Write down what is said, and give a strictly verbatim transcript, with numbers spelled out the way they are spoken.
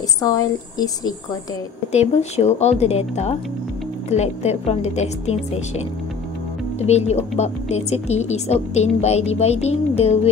Soil is recorded. The table shows all the data collected from the testing session. The value of bulk density is obtained by dividing the weight.